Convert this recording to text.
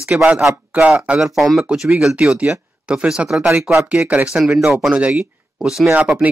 इसके बाद आपका अगर फॉर्म में कुछ भी गलती होती है तो फिर 17 तारीख को आपकी एक correction window open हो जाएगी, उसमें आप अपनी